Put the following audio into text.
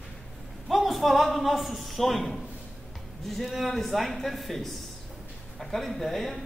Vamos falar do nosso sonho de generalizar interfaces. Aquela ideia.